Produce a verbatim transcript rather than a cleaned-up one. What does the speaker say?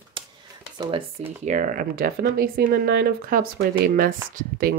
So let's see here. I'm definitely seeing the Nine of Cups where they messed things.